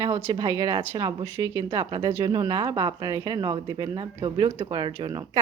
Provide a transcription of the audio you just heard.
হচ্ছে ভাইয়ারা আছেন, অবশ্যই কিন্তু আপনাদের জন্য না, বা আপনারা এখানে নক দিবেন না কেউ বিরক্ত করার জন্য।